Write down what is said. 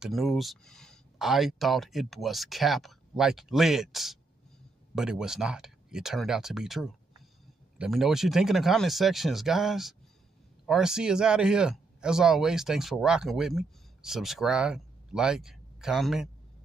The news, I thought it was cap like lids, but it was not. It turned out to be true. Let me know what you think in the comment sections, guys. RC is out of here. As always, thanks for rocking with me. Subscribe, like, comment.